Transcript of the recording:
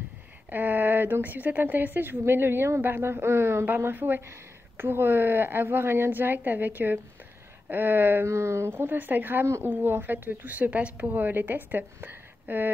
Donc si vous êtes intéressé, je vous mets le lien en barre d'infos, ouais, pour avoir un lien direct avec mon compte Instagram où en fait tout se passe pour les tests.